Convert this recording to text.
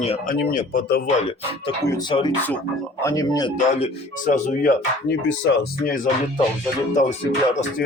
Они мне подавали такую царицу, они мне дали, сразу я в небеса с ней залетал, залетал, себя.